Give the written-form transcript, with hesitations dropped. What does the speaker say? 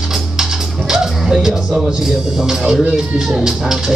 Thank you all so much again for coming out. We really appreciate your time.